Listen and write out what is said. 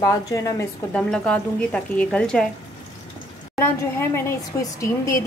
बाद जो है ना मैं इसको दम लगा दूंगी ताकि ये गल जाए। जो है मैंने इसको स्टीम दे दी।